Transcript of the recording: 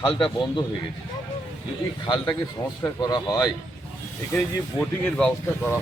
খালটা বন্ধ হয়ে গেছে। যদি খালটাকে সংস্কার করা হয়, এখানে যে বোটিংয়ের ব্যবস্থা করা।